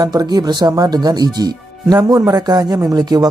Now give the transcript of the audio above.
Pergi bersama dengan Iji. Namun mereka hanya memiliki